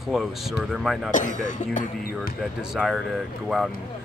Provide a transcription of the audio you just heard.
Close, or there might not be that unity or that desire to go out and